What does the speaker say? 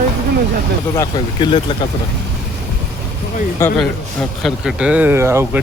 आता दाखवायचं किल्ल्यातला कचरा. खरकट अवघड.